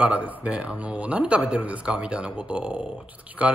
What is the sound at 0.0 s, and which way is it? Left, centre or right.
A man's voice, right.